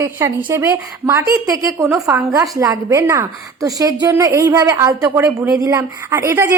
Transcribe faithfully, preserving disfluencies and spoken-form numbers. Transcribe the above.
হিসেবে মাটির থেকে কোনো ফাঙ্গাস লাগবে না, তো সেজন্য এইভাবে আলতো করে বুনে দিলাম। আর এটা যে।